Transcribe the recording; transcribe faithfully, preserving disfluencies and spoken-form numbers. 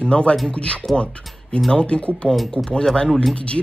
Não vai vir com desconto. E não tem cupom. O cupom já vai no link direto.